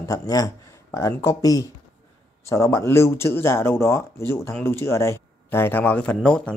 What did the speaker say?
Thận nha. Bạn ấn copy, sau đó bạn lưu trữ ra ở đâu đó. Ví dụ Thắng lưu trữ ở đây. Đây, Thắng vào cái phần note, Thắng.